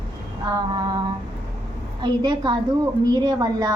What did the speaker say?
ఇదే కాదు, మీరే వాళ్ళ.